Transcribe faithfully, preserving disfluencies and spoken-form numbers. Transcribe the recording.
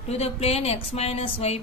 To the plane x minus y.